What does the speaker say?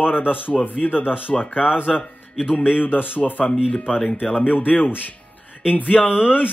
Da sua vida, da sua casa e do meio da sua família e parentela. Meu Deus, envia anjos.